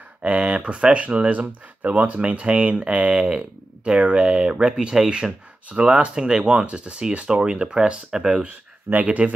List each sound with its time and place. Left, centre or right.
0.2 s speech: right
9.0 s speech: right